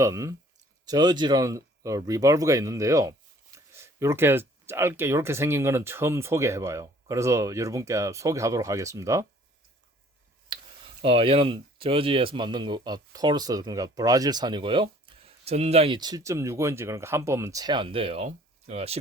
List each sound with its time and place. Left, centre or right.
0.0 s speech: centre
10.5 s clicking: centre
11.0 s speech: right